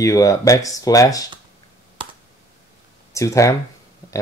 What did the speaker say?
You backslash two times.